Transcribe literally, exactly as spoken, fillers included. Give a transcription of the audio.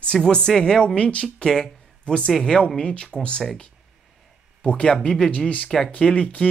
Se você realmente quer, você realmente consegue. Porque a Bíblia diz que aquele que